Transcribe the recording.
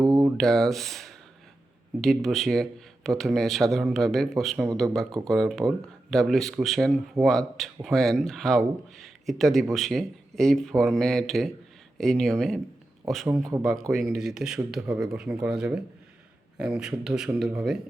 Do, does, did বসিয়ে প্রথমে সাধারণভাবে প্রশ্নবোধক বাক্য করার পর WH question, what, when, how ইত্যাদি বসিয়ে এই ফরম্যাটে, এই নিয়মে অসংখ্য বাক্য ইংরেজিতে শুদ্ধভাবে গঠন করা যাবে এবং শুদ্ধ সুন্দরভাবে।